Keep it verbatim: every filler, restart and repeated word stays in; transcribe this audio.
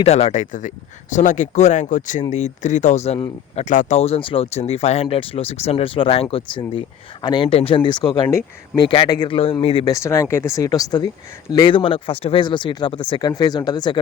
Seat allot అవుతుంది. So నాకు ఎక్కువ ర్యాంక్ వచ్చింది, త్రీ థౌజండ్ అట్లా థౌజండ్స్లో వచ్చింది, ఫైవ్ హండ్రెడ్స్లో, సిక్స్ హండ్రెడ్స్లో ర్యాంక్ వచ్చింది అని ఏం టెన్షన్ తీసుకోకండి. మీ కేటగిరీలో మీది బెస్ట్ ర్యాంక్ అయితే సీట్ వస్తుంది. లేదు, మనకు ఫస్ట్ ఫేజ్లో సీట్ రాకపోతే సెకండ్ ఫేజ్ ఉంటుంది. సెకండ్.